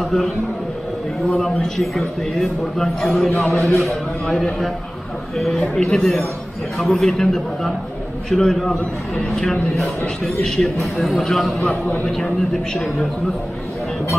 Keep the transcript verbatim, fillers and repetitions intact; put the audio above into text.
Hazır e, yuvalanmış çiğ köfteyi buradan kiloyla alabiliyorsunuz. Ayrıca e, eti de, e, kaburga etini de buradan kiloyla alıp e, kendiniz işte iş yerinizde ocağınız varsa orada kendiniz de pişirebiliyorsunuz. E,